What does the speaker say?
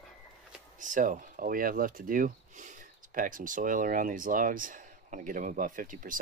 So all we have left to do is pack some soil around these logs. I want to get them about 50%